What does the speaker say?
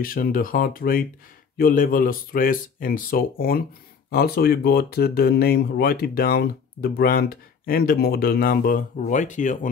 The heart rate, your level of stress, and so on. Also, you got the name, write it down, the brand and the model number right here on.